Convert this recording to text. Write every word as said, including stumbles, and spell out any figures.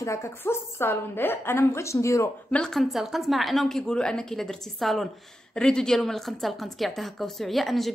هكاك في وسط الصالون داير. أنا ما بغيتش نديرو من القنت للقنت، مع انهم كيقولوا انك الا درتي الصالون ال rideau ديالو من القنت للقنت كيعطي هكا وسوعيه. أنا.